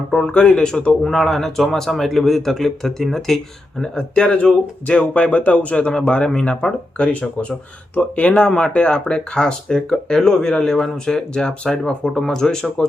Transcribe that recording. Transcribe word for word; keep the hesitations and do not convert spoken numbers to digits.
Control કરી લેશો તો ઉનાળા અને ચોમાસામાં એટલી બધી તકલીફ થતી નથી. અને અત્યારે જો જે ઉપાય બતાવું છું એ તમે બારે મહિના પણ કરી શકો છો. તો એના માટે આપણે ખાસ એક એલોવેરા લેવાનું છે, જે આપ સાઈડમાં ફોટોમાં જોઈ શકો.